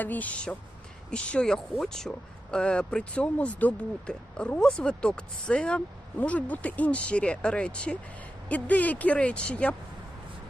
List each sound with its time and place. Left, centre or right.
0.0 s speech: left